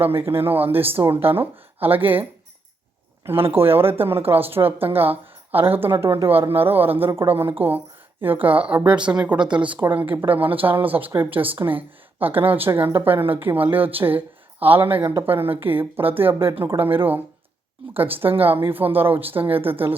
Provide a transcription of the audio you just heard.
మీకు నేను అందిస్తూ ఉంటాను. అలాగే మనకు ఎవరైతే మనకు రాష్ట్ర వ్యాప్తంగా అర్హత ఉన్నటువంటి వారు ఉన్నారో వారందరూ కూడా మనకు ఈ యొక్క అప్డేట్స్ అన్ని కూడా తెలుసుకోవడానికి ఇప్పుడే మన ఛానల్ని సబ్స్క్రైబ్ చేసుకుని పక్కనే వచ్చే గంట పైన నొక్కి, మళ్ళీ వచ్చే ఆల్ అనే గంట పైన నొక్కి ప్రతి అప్డేట్ను కూడా మీరు ఖచ్చితంగా మీ ఫోన్ ద్వారా ఉచితంగా అయితే తెలుసు.